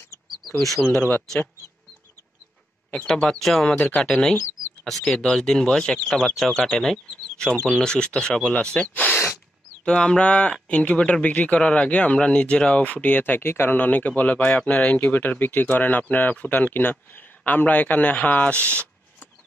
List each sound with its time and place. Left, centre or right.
0.8 s speech: centre
3.1 s speech: centre
3.8 s speech: left
4.1 s speech: centre
6.3 s speech: centre; by 13.2 s left
13.2 s speech: left
13.7 s speech: left